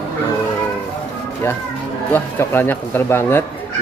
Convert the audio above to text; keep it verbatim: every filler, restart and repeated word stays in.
Tuh, ya. Wah, coklatnya kental banget.